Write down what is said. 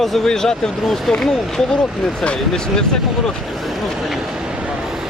Одразу виїжджати в другу сторону, ну, поворот не цей, не в цей поворот, ну, заїзд.